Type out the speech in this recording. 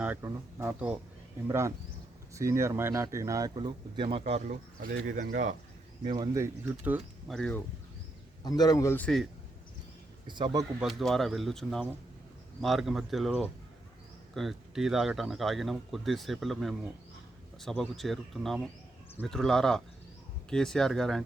నాయకుడు, నాతో Imran senior minority నాయకులు, ఉద్యమకారులు, అదేవిధంగా మేమందరి యూత్ మరియు అందరం కలిసి సభకు బస్ ద్వారా వెళ్ళుచున్నాము. మార్గ మధ్యలో టీ తాగటానికి ఆగినాము. కొద్దిసేపులో మేము సభకు చేరుతున్నాము. మిత్రులారా, కేసీఆర్ గారు.